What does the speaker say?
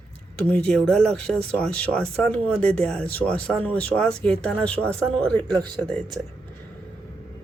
तुम्ही जेवढं लक्ष श्वासांमध्ये द्याल, श्वास घेताना श्वासांवर लक्ष द्यायचं आहे.